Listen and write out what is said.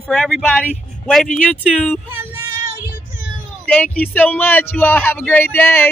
For everybody, wave to YouTube. Hello, YouTube. Thank you so much. You all have a great day.